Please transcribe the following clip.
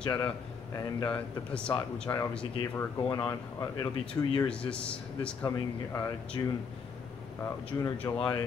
Jetta and the Passat, which I obviously gave her, going on. It'll be 2 years this coming June or July.